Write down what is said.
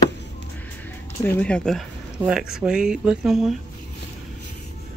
Then we have the black suede looking one.